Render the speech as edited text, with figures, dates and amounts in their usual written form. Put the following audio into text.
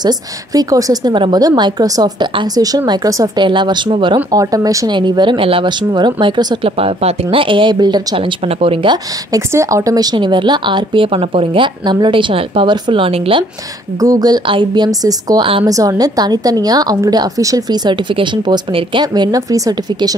Free கோர்சஸ்னு வரும்போது Microsoft as usual Microsoft எல்லா வருஷமும் வரும். ஆட்டோமேஷன் எனிவரும் எல்லா வருஷமும் வரும். மைக்ரோசாஃப்ட்டில் பார்த்தீங்கன்னா AI filter challenge பண்ண போகிறீங்க. நெக்ஸ்ட்டு ஆட்டோமேஷன் எனிவேரில் ஆர்பிஏ பண்ண போகிறீங்க. நம்மளுடைய channel powerful லேர்னிங்கில் Google, IBM, Cisco, அமேசான்னு தனித்தனியாக அவங்களுடைய official free certification post பண்ணியிருக்கேன். வேணா ஃப்ரீ சர்டிஃபிகேஷன்.